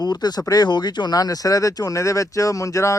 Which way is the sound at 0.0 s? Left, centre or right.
Left.